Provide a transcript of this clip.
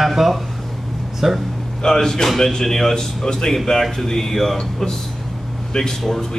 Wrap up, sir? I was just going to mention, you know, I was thinking back to the big storms we